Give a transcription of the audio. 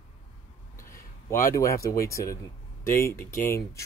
Why do I have to wait till the day the game